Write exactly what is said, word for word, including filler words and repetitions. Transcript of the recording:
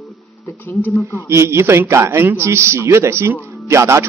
以一份感恩及喜悦的心，表达出。